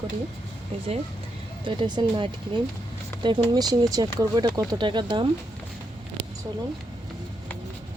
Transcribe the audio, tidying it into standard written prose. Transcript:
করি। এই যে, তো এটা হচ্ছে নাইট ক্রিম। তো এখন মেশিনে চেক করবো এটা কত টাকা দাম। চলুন।